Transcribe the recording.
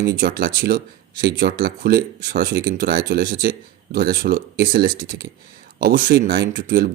জটলা ছিল, সেই জটলা খুলে সরাসরি কিন্তু রায় চলে এসেছে 2016 SLST থেকে। অবশ্যই 9 to 12।